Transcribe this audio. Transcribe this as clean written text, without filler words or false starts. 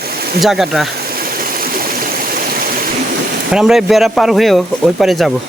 জায়গাটা। আমরা এই বেড়া পার হয়েও ওই পারে যাব।